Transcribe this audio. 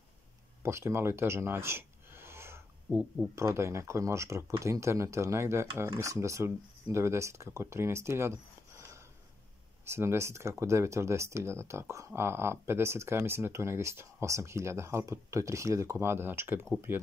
Pošto je malo i teže naći u prodaji nekoj, moraš preko puta interneta ili negde, mislim da su 90 kako 13.000, 70 kako 9 ili 10.000, tako. A 50 ja mislim da je tu negde isto 8.000, ali to je 3.000 komada, znači kad bi kupio.